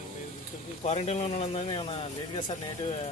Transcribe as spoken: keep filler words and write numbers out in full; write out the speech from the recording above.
క్వారంటైన్లో ఉన్న వాళ్ళందరినీ ఏమైనా లేదు కదా సార్, నెగిటివ్.